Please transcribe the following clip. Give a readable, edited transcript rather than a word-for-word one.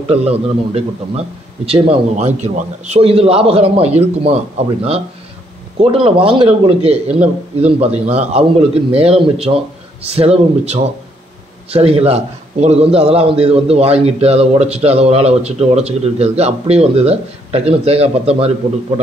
ஹோட்டலில் வந்து நம்ம கொண்டு போய் கொடுத்தோம்னா நிச்சயமாக அவங்க வாங்கிக்கிடுவாங்க. ஸோ இது லாபகரமாக இருக்குமா அப்படின்னா, ஹோட்டலில் வாங்குறவங்களுக்கு என்ன இதுன்னு பார்த்தீங்கன்னா, அவங்களுக்கு நேரம் மிச்சம், செலவு மிச்சம். சரிங்களா? உங்களுக்கு வந்து அதெல்லாம் வந்து இது வந்து வாங்கிட்டு அதை உடச்சிட்டு அதை ஒரு ஆளை வச்சுட்டு உடச்சிக்கிட்டு இருக்கிறதுக்கு அப்படியே வந்து இதை டக்குன்னு தேங்காய் பத்த மாதிரி போட்டு.